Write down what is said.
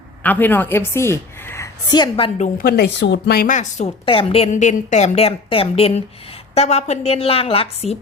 เอาพี่น้อง FC เซียนบ้านดุงเพิ่นได้สูตรใหม่มาสูตรแต้มเด่นเด่นแต้มแดมแต้มเด่น แต่ว่าเพิ่นเด่นล่างหลักสิบ